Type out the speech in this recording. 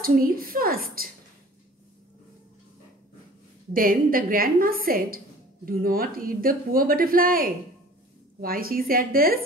Meal first. Then the grandma said, "Do not eat the poor butterfly." Why she said this?